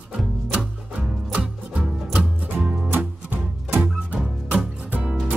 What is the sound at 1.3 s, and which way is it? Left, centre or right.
Music, right.